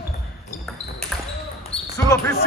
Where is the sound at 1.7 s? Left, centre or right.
Centre.